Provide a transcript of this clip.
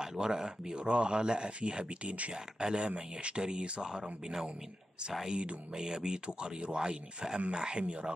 الورقة بيقراها لقى فيها بيتين شعر: ألا من يشتري سهرا بنوم، سعيد من يبيت قرير عين، فأما حمير.